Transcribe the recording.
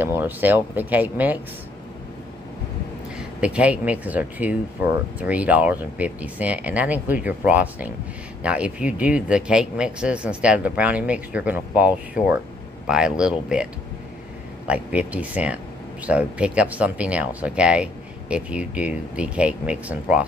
Similar sale for the cake mix. The cake mixes are 2 for $3.50, and that includes your frosting. Now, if you do the cake mixes instead of the brownie mix, you're going to fall short by a little bit, like 50 cents. So pick up something else, okay, if you do the cake mix and frosting.